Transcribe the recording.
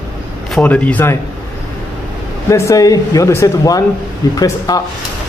For the design. Let's say you want to set 1, you press up.